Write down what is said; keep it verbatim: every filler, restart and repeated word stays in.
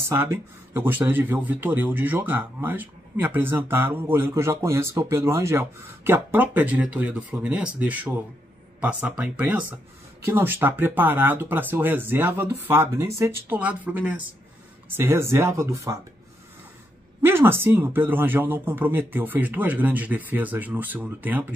Sabem, eu gostaria de ver o Vitor Eudes jogar, mas me apresentaram um goleiro que eu já conheço, que é o Pedro Rangel, que a própria diretoria do Fluminense deixou passar para a imprensa que não está preparado para ser o reserva do Fábio, nem ser titular do Fluminense, ser reserva do Fábio. Mesmo assim, o Pedro Rangel não comprometeu, fez duas grandes defesas no segundo tempo.